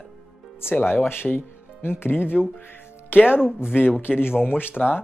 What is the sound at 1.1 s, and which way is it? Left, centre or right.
Speech, left.